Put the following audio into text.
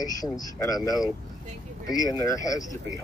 And I know being there has to be.